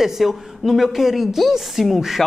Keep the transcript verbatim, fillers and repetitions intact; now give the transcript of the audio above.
Aconteceu no meu queridíssimo.